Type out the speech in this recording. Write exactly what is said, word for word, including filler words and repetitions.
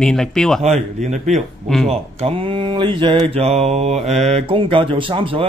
年曆錶啊，係年曆錶，冇錯。咁呢只就誒公價就三十一。